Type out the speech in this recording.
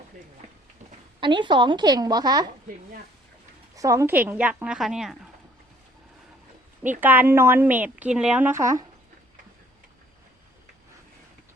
อันนี้สองเข่งบ่คะ สองเข่งยักษ์นะคะ เนี่ย มีการนอนเมบกินแล้วนะคะ